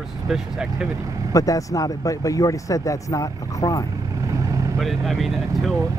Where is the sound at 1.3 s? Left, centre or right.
Left.